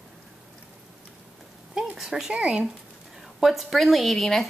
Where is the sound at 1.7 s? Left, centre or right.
Centre.